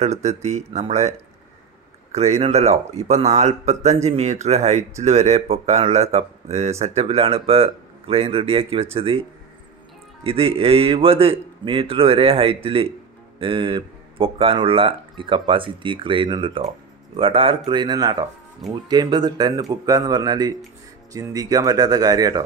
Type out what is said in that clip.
അടുത്തെത്തി. നമ്മളെ ക്രെയിൻ ഉണ്ടല്ലോ, ഇപ്പം 45 മീറ്റർ ഹൈറ്റിൽ വരെ പൊക്കാനുള്ള സെറ്റപ്പിലാണ് ഇപ്പോൾ ക്രെയിൻ റെഡിയാക്കി വെച്ചത്. ഇത് 70 മീറ്റർ വരെ ഹൈറ്റിൽ പൊക്കാനുള്ള ഈ കപ്പാസിറ്റി ക്രെയിൻ ഉണ്ട് കേട്ടോ. വടാർ ക്രെയിൻ തന്നെ കേട്ടോ. 150 ടൺ പൊക്കാന്ന് പറഞ്ഞാൽ ചിന്തിക്കാൻ പറ്റാത്ത കാര്യം കേട്ടോ.